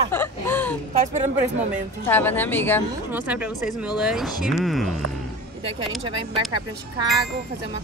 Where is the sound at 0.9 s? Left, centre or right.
Right.